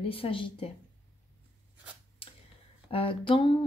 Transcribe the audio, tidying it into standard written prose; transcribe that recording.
Les Sagittaires. Dans